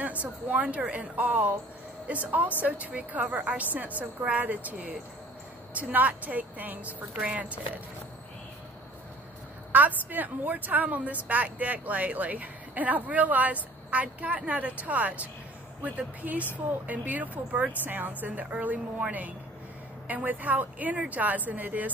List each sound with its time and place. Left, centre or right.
0.2 s a woman's voice: right
9.7 s a woman's voice: right